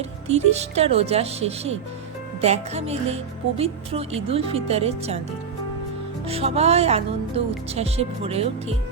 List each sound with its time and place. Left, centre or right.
0.3 s speech: right
6.2 s speech: right